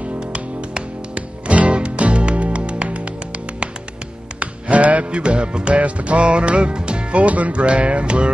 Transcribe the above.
Have you ever passed the corner of 4th and Grand where